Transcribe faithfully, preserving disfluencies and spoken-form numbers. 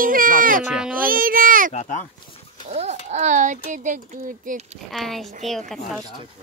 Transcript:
Emanuel. Gata? Oh, ce drăguț. A, știu că stau.